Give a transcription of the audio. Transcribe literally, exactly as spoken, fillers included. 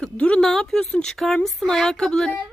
Duru, ne yapıyorsun? Çıkarmışsın ayakkabıları.